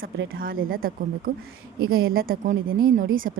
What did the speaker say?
Separate ಹಾಲೆಲ್ಲ ತಕ್ಕೊಬೇಕು. ಈಗ ಎಲ್ಲ ತಗೊಂಡಿದ್ದೀನಿ ನೋಡಿ.